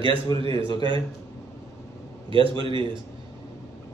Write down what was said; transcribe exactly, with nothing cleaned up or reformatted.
Guess what it is, okay? Guess what it is.